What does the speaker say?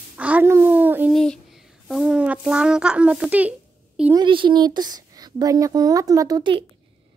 Nemu ini ngengat langka Mbak Tuti. Ini di sini terus banyak ngengat Mbak Tuti.